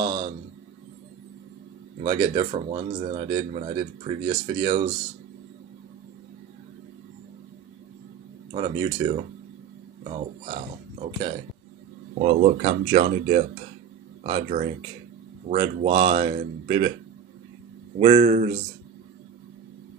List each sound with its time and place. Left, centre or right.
2.0 s speech: centre
8.5 s speech: right
11.0 s speech: right
17.9 s speech: right